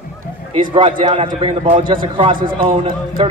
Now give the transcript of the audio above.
He's brought down after bringing the ball just across his own 30.